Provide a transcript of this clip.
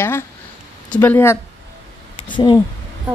Ya. Cuba lihat. Sini.